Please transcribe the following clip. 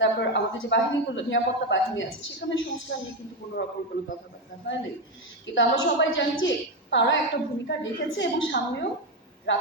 তারপর আমাদের যে বাহিনীগুলো, নিরাপত্তা বাহিনী আছে, সেখানে সংস্কার নিয়ে কিন্তু কোনো রকম কোনো কথাবার্তা হয়নি। কিন্তু আমরা সবাই জানি যে তারা একটা ভূমিকা রেখেছে এবং সামনেও।